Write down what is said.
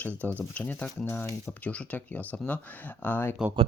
Jest do zobaczenia, tak, na popycie uszeczek i osobno, a jako okładka.